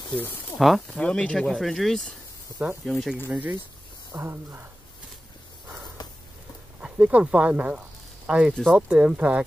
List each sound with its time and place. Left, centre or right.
0.6 s speech: centre
0.8 s speech: centre
3.3 s speech: centre
4.2 s speech: right
6.8 s speech: centre